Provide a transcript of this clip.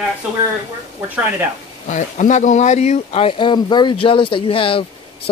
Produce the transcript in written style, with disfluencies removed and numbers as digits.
So we're trying it out. All right, I'm not gonna lie to you. I am very jealous that you have